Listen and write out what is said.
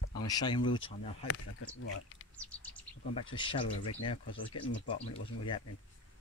I'm going to show you in real time now, hopefully I've got it right. I've gone back to a shallower rig now because I was getting on the bottom and it wasn't really happening.